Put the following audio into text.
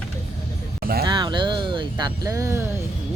นะ อ้าวเลย ตัดเลย